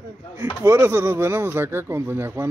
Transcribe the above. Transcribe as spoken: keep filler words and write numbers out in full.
Por eso nos venimos acá con doña Juana.